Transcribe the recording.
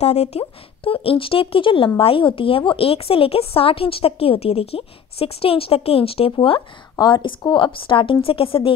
बता देती हूँ। तो इंच टेप की जो लंबाई होती है वो 1 से लेके 60 इंच तक की होती है। देखिए 60 इंच तक के इंच टेप हुआ। और इसको अब स्टार्टिंग से कैसे